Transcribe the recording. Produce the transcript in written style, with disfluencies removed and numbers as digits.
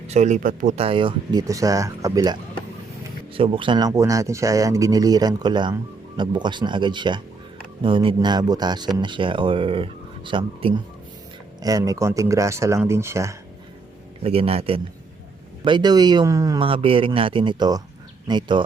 So lipat po tayo dito sa kabila. So buksan lang po natin siya. Ayan, giniliran ko lang. Nagbukas na agad siya. No need na butasan na siya or something. Ayan, may konting grasa lang din siya. Lagyan natin. By the way, yung mga bearing natin ito na ito.